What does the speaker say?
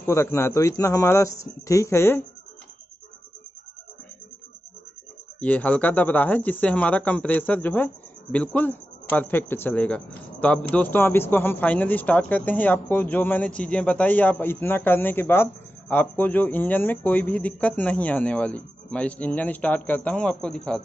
को रखना है। तो इतना हमारा ठीक है, ये हल्का दब रहा है, जिससे हमारा कंप्रेसर जो है बिल्कुल परफेक्ट चलेगा। तो अब दोस्तों अब इसको हम फाइनली स्टार्ट करते हैं। आपको जो मैंने चीज़ें बताई, आप इतना करने के बाद आपको जो इंजन में कोई भी दिक्कत नहीं आने वाली। मैं इस इंजन स्टार्ट करता हूँ, आपको दिखाता हूँ।